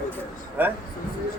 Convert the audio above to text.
হ্যাঁ।